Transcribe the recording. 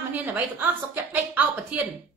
មិនហ៊ានអ្វីទាំងអស់ សុកចិត្តដេកអោបប្រធាន។